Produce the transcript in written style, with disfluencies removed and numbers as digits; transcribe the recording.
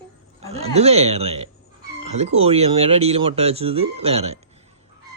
അത് വേറെ. അത് കോഴിയമ്മയുടെ അടിയിൽ മുട്ട വെച്ചത് വേറെ.